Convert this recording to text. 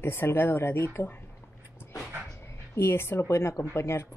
Que salga doradito. Y esto lo pueden acompañar.